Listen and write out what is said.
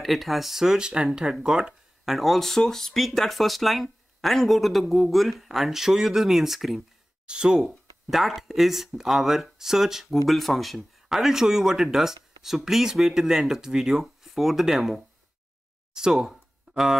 It has searched and it had got, and also speak that first line and go to the Google and show you the main screen. So that is our search Google function. I will show you what it does. So please wait till the end of the video for the demo. So